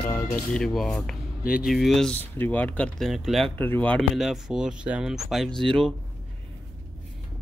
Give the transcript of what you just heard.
आ गया जी रिवार्ड। ये जी viewers reward करते हैं कलेक्ट। रिवार्ड मिला है 4750।